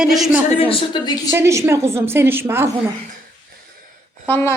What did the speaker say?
Sen içme Seni beni kuzum. sırtırdı iki Sen içme kuzum, sen içme, al bunu. Vallahi.